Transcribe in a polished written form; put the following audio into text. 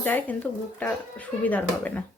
যায়, কিন্তু বুকটা সুবিধার হবে না।